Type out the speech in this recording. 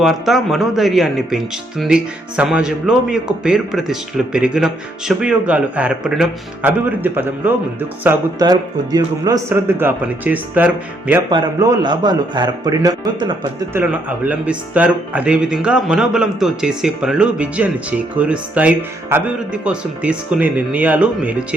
వార్త మనోధైర్యాన్ని పెంచుతుంది. సమాజంలో మీ యొక్క పేరు ప్రతిష్టలు పెరిగిన, శుభయోగాలు ఏర్పడడం, అభివృద్ధి పదంలో ముందుకు సాగుతారు. ఉద్యోగంలో శ్రద్ధగా పనిచేస్తారు. వ్యాపారంలో లాభాలు ఏర్పడిన నూతన పద్ధతులను అవలంబిస్తారు. అదేవిధంగా మనోబలంతో చేసే పనులు విజయాన్ని చేకూరుస్తాయి. అభివృద్ధి కోసం తీసుకునే నిర్ణయాలు మేలు.